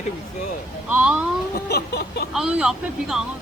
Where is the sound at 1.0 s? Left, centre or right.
Centre.